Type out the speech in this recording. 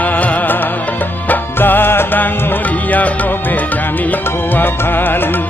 দা ডাঙৰীয়া সবে জানি থোৱা ভাল।